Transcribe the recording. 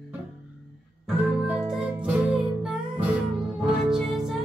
I'm off the deep end, watch as I.